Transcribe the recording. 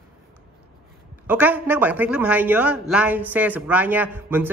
Ok, nếu các bạn thấy clip hay nhớ like, share, subscribe nha. Mình sẽ